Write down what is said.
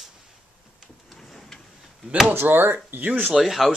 Middle drawer usually houses